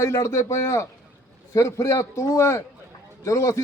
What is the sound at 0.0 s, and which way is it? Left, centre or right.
A man's voice, left.